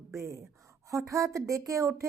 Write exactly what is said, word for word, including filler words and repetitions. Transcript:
হঠাৎ ডেকে ওঠে।